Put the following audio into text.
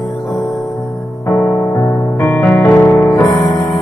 Mais